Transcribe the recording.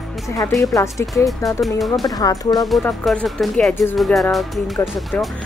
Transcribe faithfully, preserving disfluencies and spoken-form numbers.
वैसे है तो ये प्लास्टिक के, इतना तो नहीं होगा, बट हाँ थोड़ा बहुत आप कर सकते हो, उनके एजेस वगैरह क्लीन कर सकते हो।